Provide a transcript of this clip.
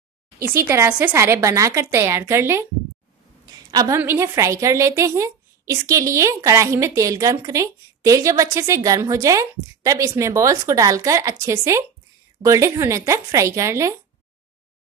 इसी तरह से सारे बनाकर तैयार कर लें। अब हम इन्हें फ्राई कर लेते हैं। इसके लिए कढ़ाई में तेल गर्म करें। तेल जब अच्छे से गर्म हो जाए तब इसमें बॉल्स को डालकर अच्छे से गोल्डन होने तक फ्राई कर लें।